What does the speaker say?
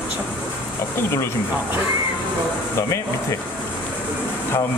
꾹 눌러주시면 돼요. 그 다음에 밑에 다음.